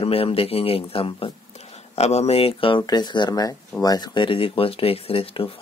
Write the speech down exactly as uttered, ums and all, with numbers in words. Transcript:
में हम देखेंगे एग्जाम्पल। अब हमें एक कर्व ट्रेस करना है, y square is equal to x raise to.